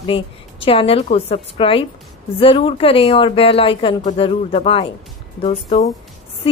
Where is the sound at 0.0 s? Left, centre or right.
Left.